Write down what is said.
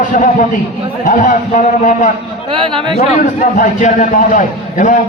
সভাপতি আলহাজ মাওলানা মোহাম্মদ নবিউল ইসলাম ভাই চেয়ারম্যান মহোদয় এবং।